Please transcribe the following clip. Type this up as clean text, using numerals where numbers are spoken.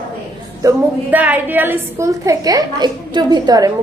তো Mugda ideal school থেকে একটু ভিতরে।